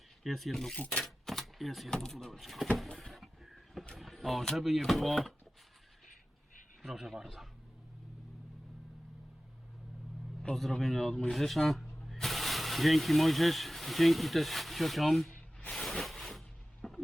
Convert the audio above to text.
Jest jedno pudełeczko. O, żeby nie było. Proszę bardzo. Pozdrowienia od Mojżesza. Dzięki, Mojżesz, dzięki też ciociom.